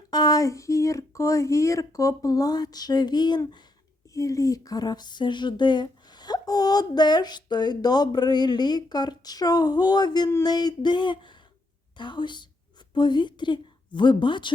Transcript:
А гірко, гірко плаче він і лікаря все жде. О, де ж той добрий лікар, чого він не йде? Та ось в повітрі ви бачите.